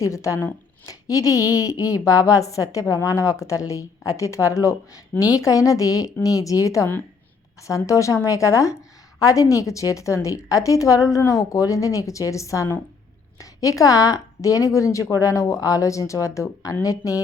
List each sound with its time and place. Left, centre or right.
0.0 s a woman's voice: left
0.9 s a woman's voice: left
16.8 s speech: left